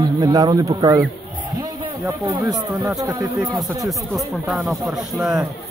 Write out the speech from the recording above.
Mednarodni pokal. Ja, pa v bistvu nič, ker te tekme so čisto tako spontano prišle.